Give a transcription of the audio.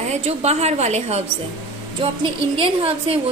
है जो बाहर वाले हर्ब्स हैं, जो अपने इंडियन हर्ब्स हैं वो।